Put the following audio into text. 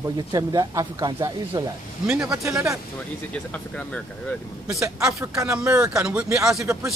But you tell me that Africans are Israelites. Me never tell you that. No, he said yes, African American. Me say African American. Me ask if you.